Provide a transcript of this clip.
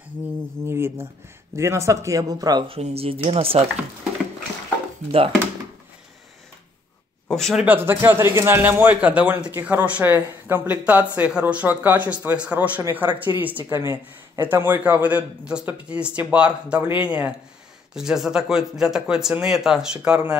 Не видно. Две насадки, я был прав, что они здесь две насадки. Да. В общем, ребята, такая вот оригинальная мойка, довольно-таки хорошей комплектации, хорошего качества и с хорошими характеристиками. Эта мойка выдает до 150 бар давления. То есть для такой цены это шикарная.